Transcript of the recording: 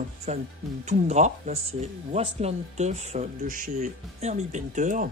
Enfin une toundra. Là c'est Wasteland Tough de chez Army Painter.